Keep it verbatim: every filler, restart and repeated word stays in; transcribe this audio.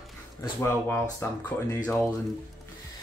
As well, whilst I'm cutting these holes and